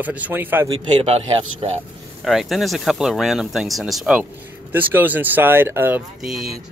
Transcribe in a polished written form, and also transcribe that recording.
For the 25, we paid about half scrap. All right, then there's a couple of random things in this. Oh, this goes inside of the